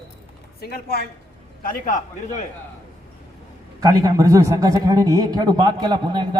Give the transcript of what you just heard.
Single point Kalika Mirjole. Kalika Mirjole संघाच्या खेळाडूंनी एक खेळाडू बाद केला पुन्हा एकदा.